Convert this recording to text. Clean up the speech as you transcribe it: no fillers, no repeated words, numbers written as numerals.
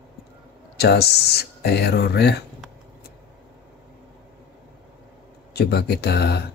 Cas error ya. Coba kita.